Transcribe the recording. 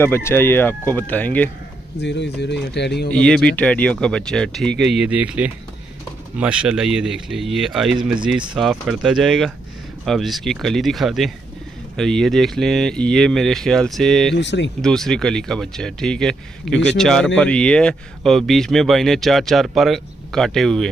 का बच्चा ये आपको बताएंगे। 0 0 ये टैडियों। ये भी टैडियों का बच्चा है, ठीक है। ये देख ले माशाल्लाह, ये देख ले, ये आइज़ मज़ीद साफ़ करता जाएगा। अब जिसकी कली दिखा दें, ये देख लें, ये मेरे ख्याल से दूसरी कली का बच्चा है, ठीक है, क्योंकि चार पर ये है और बीच में भाई ने चार चार पर काटे हुए।